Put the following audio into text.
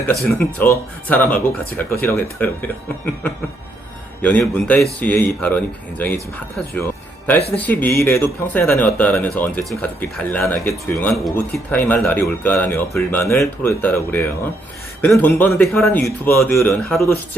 까지는 저 사람하고 같이 갈 것이라고 했다고요. 연일 문다혜 씨의 이 발언이 굉장히 좀 핫하죠. 다혜 씨는 12일에도 평산에 다녀왔다라면서 언제쯤 가족끼리 단란하게 조용한 오후 티타임 할 날이 올까라며 불만을 토로했다라고 그래요. 그는 돈 버는데 혈안인 유튜버들은 하루도 쉬지